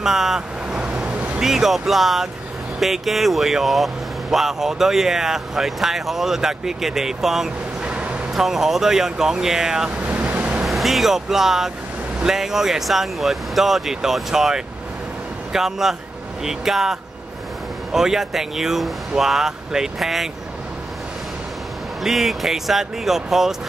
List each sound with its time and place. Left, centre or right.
0.0 s vehicle: centre
1.4 s speech: centre
10.0 s vehicle: centre
10.6 s speech: centre
22.0 s speech: centre